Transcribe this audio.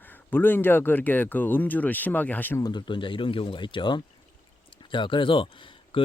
물론 이제 그렇게 그 음주를 심하게 하시는 분들도 이제 이런 경우가 있죠. 자, 그래서.